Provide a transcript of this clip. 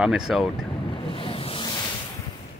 I miss out.